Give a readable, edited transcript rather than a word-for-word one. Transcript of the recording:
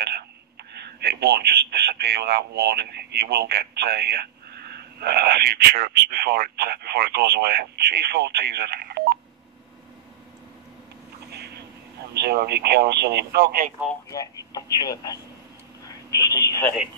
It won't just disappear without warning. You will get a few chirrups before it goes away. G4TZ. M0DKR. Okay, Paul. Yeah, it did chirp, just as you said it.